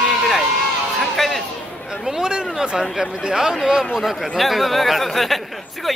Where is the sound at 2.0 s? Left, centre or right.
Centre.